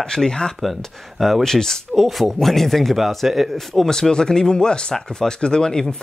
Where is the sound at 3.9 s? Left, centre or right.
Centre.